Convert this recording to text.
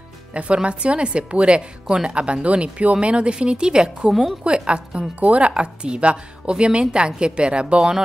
La formazione, seppure con abbandoni più o meno definitivi, è comunque ancora attiva. Ovviamente anche per Bono.